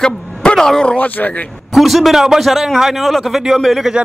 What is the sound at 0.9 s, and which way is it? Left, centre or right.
Speech, left.